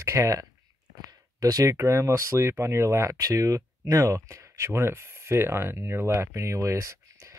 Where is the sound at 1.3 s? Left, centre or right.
Right.